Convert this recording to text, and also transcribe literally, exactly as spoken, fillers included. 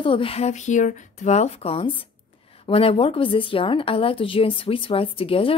We have here twelve cones. When I work with this yarn, I like to join three threads together.